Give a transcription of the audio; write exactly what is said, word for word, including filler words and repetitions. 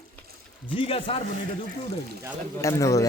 জিগা সারবো না, এটা তো উপরে উঠাইলো। এমনি করে।